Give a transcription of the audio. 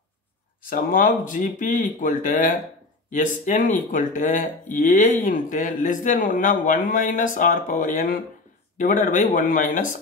Sum of GP equal to Sn equal to A into less than 1 1 minus r power n divided by 1 minus.